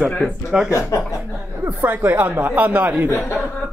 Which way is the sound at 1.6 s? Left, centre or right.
Right.